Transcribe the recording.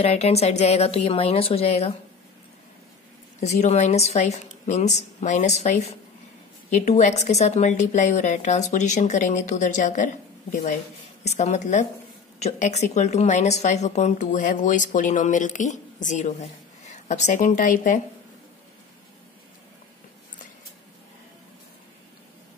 Right hand side जाएगा तो ये माइनस हो जाएगा, 0 - 5 मीन्स -5। ये 2x के साथ मल्टीप्लाई हो रहा है, ट्रांसपोजिशन करेंगे तो उधर जाकर डिवाइड। इसका मतलब जो x equal to -5/2 है वो इस पॉलिनोमियल की 0 है। अब सेकंड टाइप है।